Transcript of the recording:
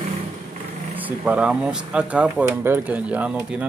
Si paramos acá pueden ver que ya no tiene